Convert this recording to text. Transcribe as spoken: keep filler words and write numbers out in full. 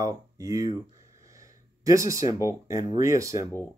You disassemble and reassemble.